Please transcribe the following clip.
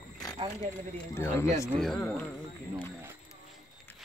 I don't get in the video. Dion, that's Dion. No more.